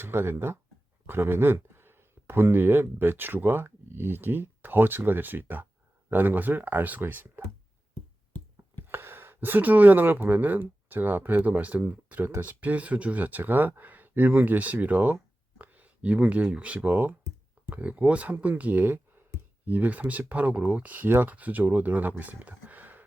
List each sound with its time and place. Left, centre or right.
0.0 s speech: right
8.9 s speech: right